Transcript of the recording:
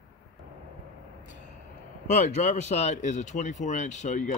All right, driver's side is a 24-inch, so you got